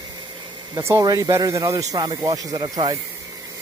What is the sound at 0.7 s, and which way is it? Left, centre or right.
Speech, right.